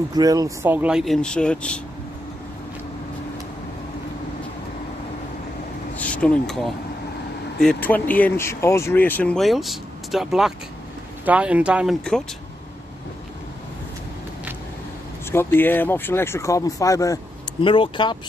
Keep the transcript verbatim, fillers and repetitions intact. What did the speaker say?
Grille, fog light inserts. Stunning car. The twenty inch Oz Racing wheels, it's that black and diamond cut. It's got the um, optional extra carbon fibre mirror caps.